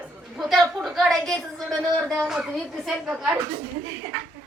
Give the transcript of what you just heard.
मग त्याला फोटो काढायला घ्यायचं सोडून नवर द्यावा तुम्ही एकटी सेल्फी काढत.